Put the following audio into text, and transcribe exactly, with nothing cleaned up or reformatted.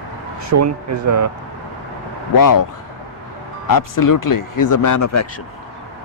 Shown his uh, Wow, absolutely. He's a man of action.